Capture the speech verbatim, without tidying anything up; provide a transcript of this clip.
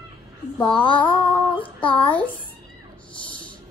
Ball toys.